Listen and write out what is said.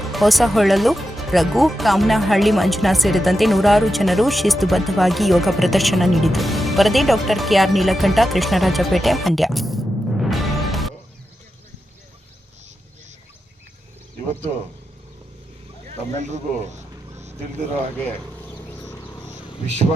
ಹೊಸಹೊಳಲು ರಘು, ಕಾಮನಹಳ್ಳಿ ಮಂಜುನಾಥ್ ಸೇರಿದಂತೆ ನೂರಾರು ಜನರು ಶಿಸ್ತುಬದ್ಧವಾಗಿ ಯೋಗ ಪ್ರದರ್ಶನ ನೀಡಿದರು. ವರದಿ doctor K R Neelakantha, Krishnarajpet, Mandya. ಇವತ್ತು ತಮ್ಮೆಲ್ರಿಗೂ ತಿಳಿದಿರೋ ಹಾಗೆ ವಿಶ್ವ.